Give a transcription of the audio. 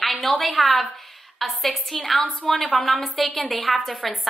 I know they have a 16-ounce one, if I'm not mistaken. They have different